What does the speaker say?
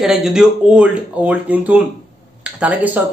এটা যদিও ওল্ড কিন্তু তারকেশ্বর।